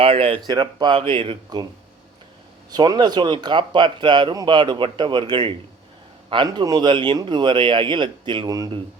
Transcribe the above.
வாழ சிறப்பாக இருக்கும். சொன்ன சொல் காப்பாற்ற அரும்பாடுபட்டவர்கள் அன்று முதல் இன்று வரை அகிலத்தில் உண்டு.